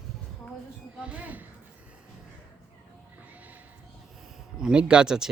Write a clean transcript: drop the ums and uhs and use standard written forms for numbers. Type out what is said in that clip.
অনেক গাছ আছে।